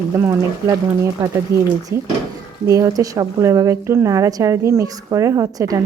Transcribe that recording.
একদম অনেকগুলো ধনিয়া পাতা দিয়ে দিয়েছি। দিয়ে হচ্ছে সবগুলো এভাবে একটু নাড়াচাড়া দিয়ে মিক্স করে হচ্ছে এটা।